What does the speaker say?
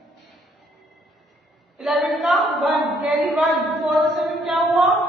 11 का 1 कैरी 1, 4 और 7 क्या हुआ?